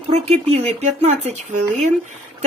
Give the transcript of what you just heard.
Прокипіли 15 хвилин.